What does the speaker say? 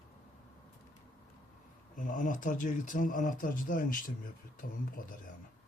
Yani anahtarcıya gitseniz anahtarcı da aynı işlemi yapıyor. Tamam, bu kadar yani.